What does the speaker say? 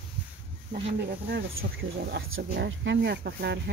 Baxın belə, bunlar da çox gözəl açıblar. Həm yarpaqları, həm